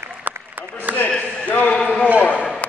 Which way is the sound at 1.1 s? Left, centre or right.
Left.